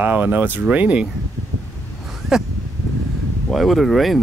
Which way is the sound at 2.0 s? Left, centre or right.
Centre.